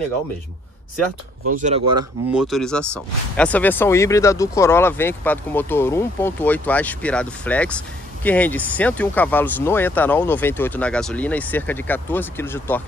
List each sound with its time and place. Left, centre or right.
1.6 s speech: centre
2.3 s speech: centre